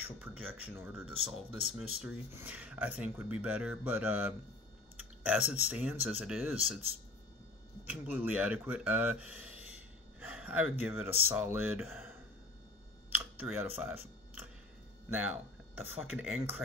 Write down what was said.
Projection order to solve this mystery, I think would be better. But as it stands, as it is, it's completely adequate. I would give it a solid 3 out of 5. Now, the fucking end credits.